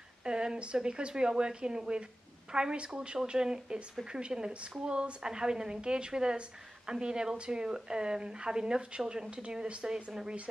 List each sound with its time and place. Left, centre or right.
0.2 s speech: right